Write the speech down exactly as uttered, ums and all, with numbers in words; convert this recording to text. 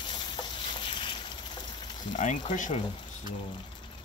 Bisschen einköcheln. So.